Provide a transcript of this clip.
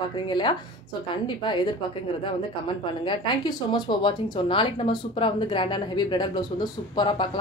பார்க்குறீங்க இல்லையா? ஸோ கண்டிப்பாக எதிர்பார்க்குங்கிறத வந்து கமெண்ட் பண்ணுங்கள். Thank you so much for வாட்சிங். ஸோ நாளைக்கு நம்ம சூப்பராக வந்து கிராண்டான heavy bridal blouse வந்து சூப்பராக பார்க்கலாம்.